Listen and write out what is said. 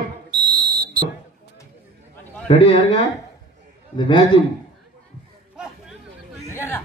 ரெடியா இருங்க. இந்த மேட்ச்.